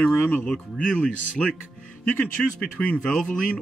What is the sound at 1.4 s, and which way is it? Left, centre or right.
Speech, centre.